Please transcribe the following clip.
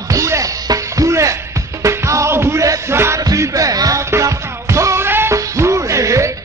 Who that? Who that? Oh, who that trying to be bad? Who that? Who that?